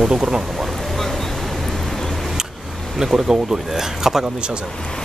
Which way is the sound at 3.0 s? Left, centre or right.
Centre.